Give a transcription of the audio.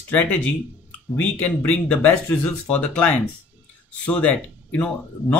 Strategy, we can bring the best results for the clients, so that, you know,